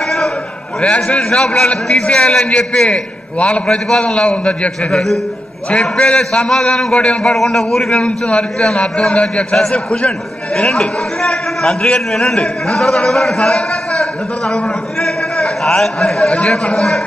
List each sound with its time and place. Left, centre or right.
0.7 s a man's voice: centre
3.6 s a man's voice: centre
6.0 s a man's voice: centre
7.3 s a man's voice: centre
8.0 s a man's voice: left
9.6 s a man's voice: centre